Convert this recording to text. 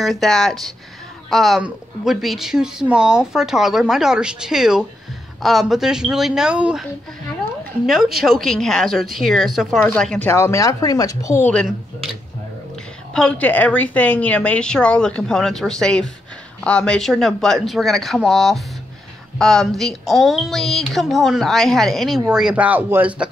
That would be too small for a toddler. My daughter's 2, but there's really no choking hazards here so far as I can tell. I mean, I pretty much pulled and poked at everything, you know, made sure all the components were safe, made sure no buttons were going to come off. The only component I had any worry about was the